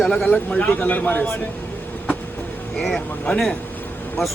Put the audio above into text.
અલગ અલગ મલ્ટી કલરમાં રહેશે એ અને.